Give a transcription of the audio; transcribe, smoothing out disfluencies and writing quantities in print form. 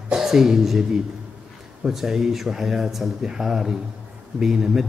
تيه جديد، وتعيش حياة البحار بين مد.